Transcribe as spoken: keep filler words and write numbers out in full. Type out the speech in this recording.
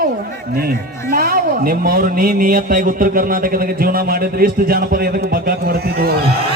ನೀ. ನಾವು. ನಿಮ್ಮವ್ರು ನೀ ನಿಯತ್ತಾಗಿ ಉತ್ತರ ಕರ್ನಾಟಕದಾಗ ಜೀವನ ಮಾಡಿದ್ರೆ ಇಷ್ಟು ಜಾನಪದ ಎದಕ್ಕೆ ಬಗ್ಗಾಕ ಬರ್ತಿದ್ವು?